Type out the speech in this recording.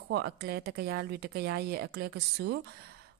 8 အကျဲ 104 105 အကျဲကဆူး